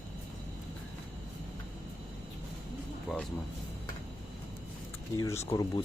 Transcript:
Плазма. Її вже скоро будуть.